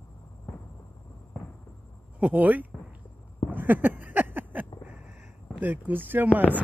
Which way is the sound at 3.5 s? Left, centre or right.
Right.